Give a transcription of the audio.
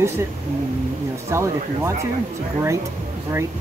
It and sell it if you want to. It's a great, great.